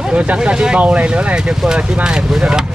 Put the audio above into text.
Rồi chặt cho chị bầu này nữa này, chị Mai này bây giờ đó.